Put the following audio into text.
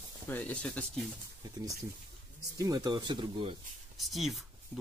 Если это Steam. Это не Steam. Steam это вообще другое. Стив.